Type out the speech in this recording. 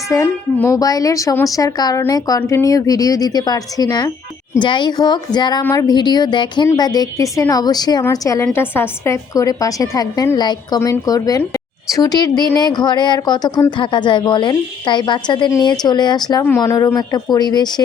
মোবাইলের সমস্যার কারণে কন্টিনিউ ভিডিও দিতে পারছি না। যাই হোক, যারা আমার ভিডিও দেখেন বা দেখতেছেন অবশ্যই আমার চ্যানেলটা সাবস্ক্রাইব করে পাশে থাকবেন, লাইক কমেন্ট করবেন। ছুটির দিনে ঘরে আর কতক্ষণ থাকা যায় বলেন, তাই বাচ্চাদের নিয়ে চলে আসলাম মনোরম একটা পরিবেশে।